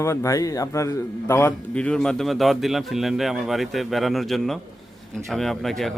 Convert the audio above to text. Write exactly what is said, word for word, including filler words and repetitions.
ধন্যবাদ ভাই, আপনার দাওয়াত ভিডিওর মাধ্যমে দাওয়াত দিলাম ফিনল্যান্ডে আমার বাড়িতে বেড়ানোর জন্য। আমি আপনাকে এখন।